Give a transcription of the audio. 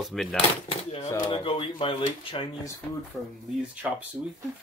Midnight. Yeah, I'm gonna go eat my late Chinese food from Lee's Chop Suey.